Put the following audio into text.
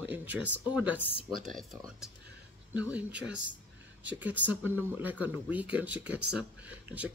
Interest. Oh, that's what I thought. No interest. She gets up like on the weekend, she gets up and she